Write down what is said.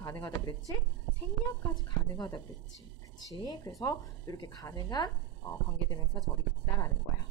가능하다 그랬지? 생략까지 가능하다 그랬지. 그치? 그래서 이렇게 가능한 관계대명사 절이 있다라는 거야.